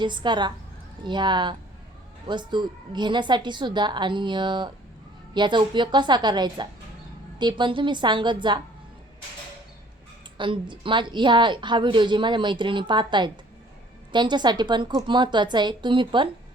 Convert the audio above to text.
करा ह्या वस्तू घेण्यासाठी सुद्धा आणि याचा उपयोग कसा करायचा ते पण तुम्ही सांगत जा. आणि हा व्हिडिओ जे माझ्या मैत्रिणी पाहतायत त्यांच्यासाठी पण खूप महत्त्वाचा आहे. तुम्ही पण.